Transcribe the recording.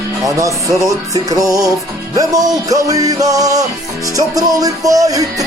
А на сорочці кров, немов калина, що проливають.